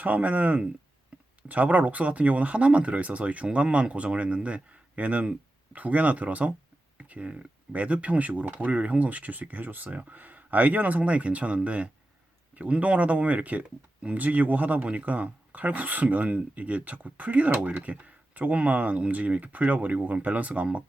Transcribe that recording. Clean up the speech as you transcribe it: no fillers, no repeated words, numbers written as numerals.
처음에는 자브라 록스 같은 경우는 하나만 들어있어서 이 중간만 고정을 했는데 얘는 두 개나 들어서 이렇게 매듭 형식으로 고리를 형성시킬 수 있게 해줬어요. 아이디어는 상당히 괜찮은데 운동을 하다 보면 이렇게 움직이고 하다 보니까 칼국수 면 이게 자꾸 풀리더라고요. 이렇게 조금만 움직이면 이렇게 풀려버리고 그럼 밸런스가 안 맞고.